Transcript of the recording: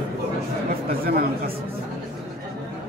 وفق الزمن المخصص.